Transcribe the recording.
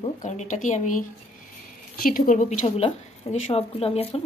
কারণ এটা দিয়ে আমি সিদ্ধ করবো পিঠাগুলো। এই যে সবগুলো আমি এখন।